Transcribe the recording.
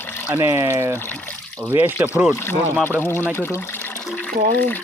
અને વેસ્ટ ફ્રૂટમાં આપણે શું શું નાખ્યું હતું? કોળું.